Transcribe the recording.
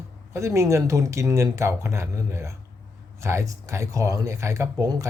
เขาจะมีเงินทุนกินเงินเก่าขนาดนั้นเลยเหรอ ขายของเนี่ยขายกระป๋องขาย